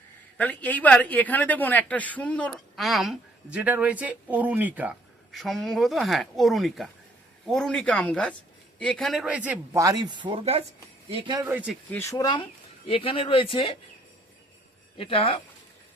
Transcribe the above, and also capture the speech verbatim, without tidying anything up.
তাহলে এইবার এখানে দেখুন একটা সুন্দর আম যেটা রয়েছে অরুণিকা, সম্ভবত হ্যাঁ অরুণিকা, অরুণিকা আম গাছ। এখানে রয়েছে বারি ফোর গাছ, এখানে রয়েছে কেশরাম, এখানে রয়েছে এটা।